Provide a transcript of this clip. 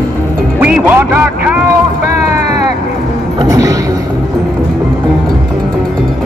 We want our cows back!